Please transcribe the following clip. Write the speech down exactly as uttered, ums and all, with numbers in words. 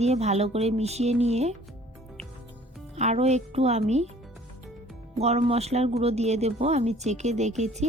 দিয়ে ভালো করে মিশিয়ে নিয়ে আরও একটু আমি গরম মশলার গুঁড়ো দিয়ে দেব। আমি চেখে দেখেছি।